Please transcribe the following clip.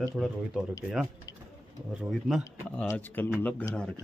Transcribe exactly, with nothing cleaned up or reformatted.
थोड़ा रोहित और के यहाँ, और रोहित ना आजकल मतलब घर आ रखा।